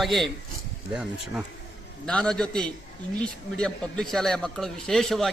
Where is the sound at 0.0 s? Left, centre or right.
Centre.